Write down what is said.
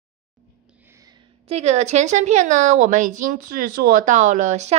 这个前身片呢，我们已经制作到了下。